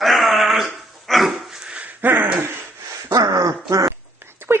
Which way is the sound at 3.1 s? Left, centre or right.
Right.